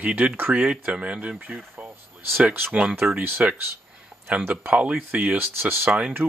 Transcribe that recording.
He did create them and impute falsely. 6:136. And the polytheists assign to